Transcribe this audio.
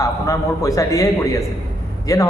আপোনাৰ মোৰ পইচা দিয়ে কৰি আছে। যিয়ে নহওক।